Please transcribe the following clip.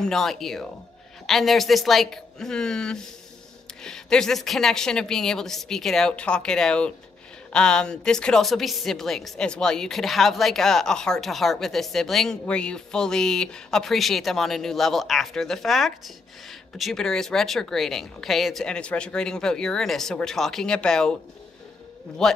Not you. And there's this like, there's this connection of being able to speak it out, talk it out. This could also be siblings as well. You could have like a heart-to-heart with a sibling where you fully appreciate them on a new level after the fact. But Jupiter is retrograding, okay? It's retrograding about Uranus. So we're talking about what